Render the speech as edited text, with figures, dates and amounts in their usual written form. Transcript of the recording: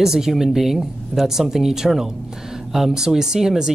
Is a human being, that's something eternal. So we see him as a